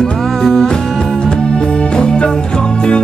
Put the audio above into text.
Und dann kommt ihr.